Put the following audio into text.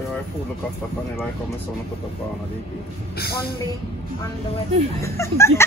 Food look after panel like how my son put up on the Only on the website.